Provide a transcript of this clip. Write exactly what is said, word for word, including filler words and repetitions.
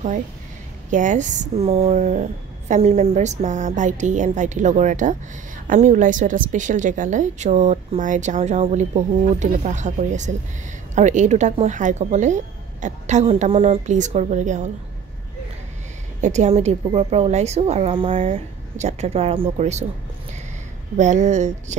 হয়, য়েছ, মোৰ family members, মা, ভাইটি এণ্ড ভাইটিৰ লগৰ এটা, আমি ওলাইছোঁ এটা স্পেচিয়েল জেগালৈ, য'ত মায়ে যাওঁ যাওঁ বুলি বহুত দিনৰ পৰা আশা কৰি আছিল। আৰু এই দুটাক মই হাই ক'বলৈ আধা ঘণ্টামানৰ প্লিজ কৰিবলগীয়া হ'ল। এতিয়া আমি ডিব্ৰুগড়ৰ পৰা ওলাইছোঁ আৰু আমাৰ যাত্ৰাটো আৰম্ভ কৰিছোঁ। ৱেল।